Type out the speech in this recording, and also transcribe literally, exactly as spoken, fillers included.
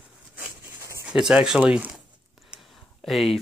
It's actually a